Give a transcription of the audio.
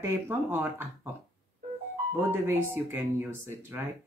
Vattayappam or appam. Both the ways you can use it, right?